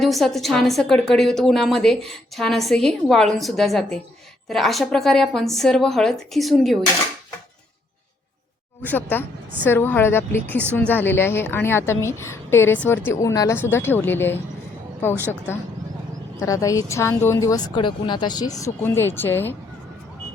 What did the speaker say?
दिवसात छान असं कडकडीत उन्हामध्ये छान असं ही वाळूनसुद्धा जाते. तर अशा प्रकारे आपण सर्व हळद खिसून घेऊया. पाहू शकता, सर्व हळद आपली खिसून झालेली आहे आणि आता मी टेरेसवरती उन्हाला सुद्धा ठेवलेली आहे, पाहू शकता. तर आता ही छान 2 दिवस कडक उन्हात अशी सुकून द्यायची आहे.